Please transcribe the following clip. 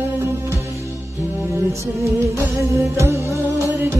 Geceler dar.